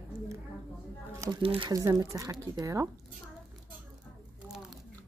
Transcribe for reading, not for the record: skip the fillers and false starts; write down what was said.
وهنا الحزامه تاعها كي دايرة.